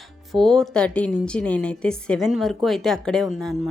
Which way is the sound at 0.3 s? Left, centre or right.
Centre.